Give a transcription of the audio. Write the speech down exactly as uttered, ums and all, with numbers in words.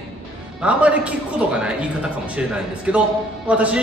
あまり聞くことがない言い方かもしれないんですけど、私。